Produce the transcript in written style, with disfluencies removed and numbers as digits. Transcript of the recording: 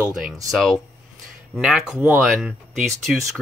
Building. So, NAC1, these two